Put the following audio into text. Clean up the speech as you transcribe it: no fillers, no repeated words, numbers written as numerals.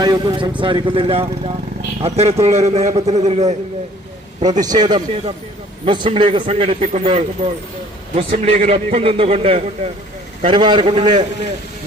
ഒന്നും സംസാരിക്കുന്നില്ല. അത്തരത്തിലുള്ള ഒരു നിയമത്തിനെതിരെ പ്രതിഷേധം മുസ്ലിം ലീഗ് സംഘടിപ്പിക്കുമ്പോൾ മുസ്ലിം ലീഗിനൊപ്പം നിന്നുകൊണ്ട് കരുവാരക്കുണ്ടിലെ